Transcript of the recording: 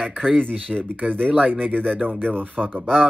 That crazy shit because they like niggas that don't give a fuck about